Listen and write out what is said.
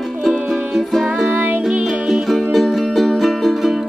Yes, I need you.